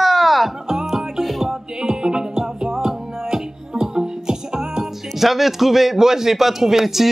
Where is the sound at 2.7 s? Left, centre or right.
Centre.